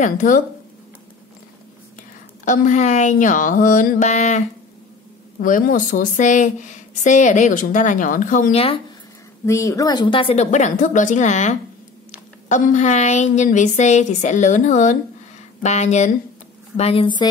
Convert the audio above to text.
Đẳng thức âm 2 nhỏ hơn 3 với một số C. C ở đây của chúng ta là nhỏ hơn 0 nhá. Thì lúc này chúng ta sẽ được bất đẳng thức đó chính là âm 2 nhân với C thì sẽ lớn hơn 3 nhân C.